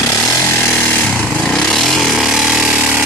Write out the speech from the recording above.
(no speech)